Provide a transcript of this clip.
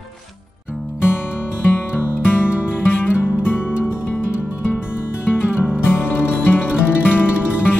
(no speech)